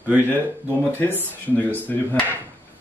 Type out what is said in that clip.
Böyle domates, şunu da göstereyim. Heh.